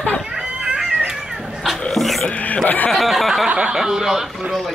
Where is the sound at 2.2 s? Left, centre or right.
Left.